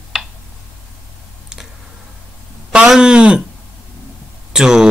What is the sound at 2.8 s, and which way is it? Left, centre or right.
Speech, centre.